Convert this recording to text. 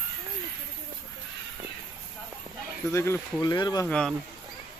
তো দেখলে ফুলের বাগান।